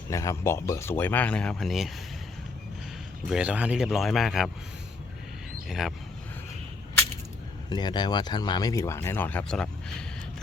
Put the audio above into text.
นะครับเบาะเบิกสวยมากนะครับคันนี้ อยู่ในสภาพที่เรียบร้อยมากครับ นะครับ เรียกได้ว่าท่านมาไม่ผิดหวังแน่นอนครับสำหรับ